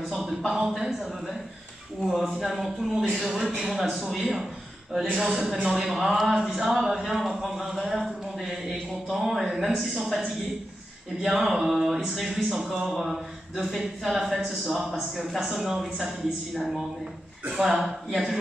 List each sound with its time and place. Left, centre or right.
0.1 s a sound: centre
0.5 s a man's voice: centre
2.0 s a man's voice: centre
15.1 s speech: centre
17.6 s speech: centre